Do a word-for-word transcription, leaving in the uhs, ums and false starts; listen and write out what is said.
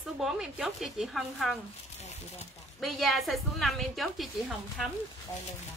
Số bốn em chốt cho chị Hân Hân. Bia size số năm em chốt cho chị Hồng Thắm. Đây luôn nè.